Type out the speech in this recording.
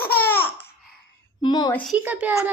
मौसी का प्यारा।